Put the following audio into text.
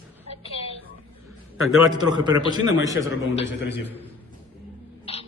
Окей. Так, давайте трохи перепочинемо і ще зробимо 10 разів.